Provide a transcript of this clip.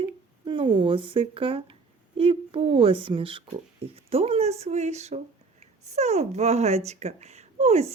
Носика і посмішку. І хто в нас вийшов? Собачка. Ось.